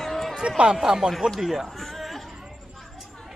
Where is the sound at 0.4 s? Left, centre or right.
Right.